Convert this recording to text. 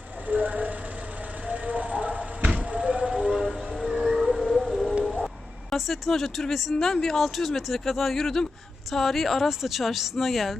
Nasrettin Hoca Türbesi'nden bir 600 metre kadar yürüdüm. Tarihi Arasta Çarşısı'na geldim.